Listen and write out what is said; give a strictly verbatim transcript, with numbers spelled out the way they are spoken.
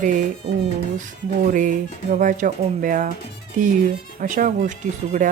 ऊस, बोरे, गव्हाच्या ओंब्या, तीळ अशा गोष्टी सुगड्या.